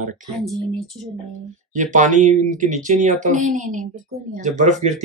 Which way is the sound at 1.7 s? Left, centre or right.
Right.